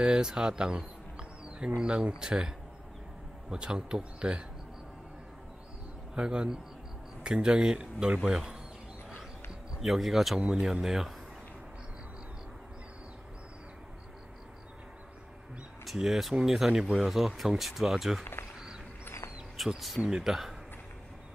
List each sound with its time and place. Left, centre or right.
0.0 s speech: centre
6.1 s speech: centre
9.8 s speech: centre
16.0 s speech: centre
19.5 s speech: centre